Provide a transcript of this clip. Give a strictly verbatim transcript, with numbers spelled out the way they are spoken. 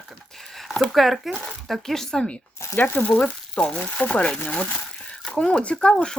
Цукерки такі ж самі, як і були в тому, в попередньому. Кому цікаво, що